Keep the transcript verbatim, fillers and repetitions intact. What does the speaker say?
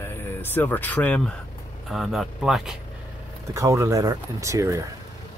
Uh, silver trim and that black Dakota leather interior.